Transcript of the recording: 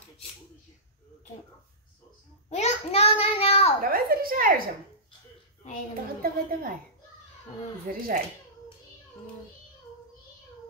We don't. No, no, no. Давай заряжай уже. Давай, давай, давай. Заряжай.